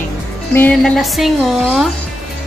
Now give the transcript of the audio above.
May nalasing, oh.